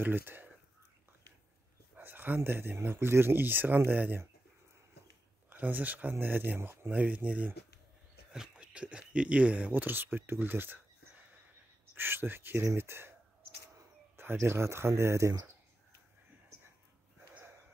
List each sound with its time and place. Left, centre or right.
0.0 s speech: right
2.0 s speech: right
5.5 s speech: right
14.1 s speech: right